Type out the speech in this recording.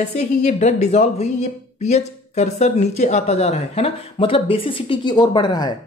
जैसे ही ये drug dissolve हुई, ये पीएच कर्सर नीचे आता जा रहा है, है ना, मतलब बेसिसिटी की ओर बढ़ रहा है।